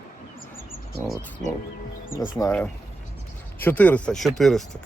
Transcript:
От, ну, не знаю. 400, 400.